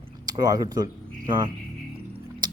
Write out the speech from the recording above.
อร่อยสุดๆนะ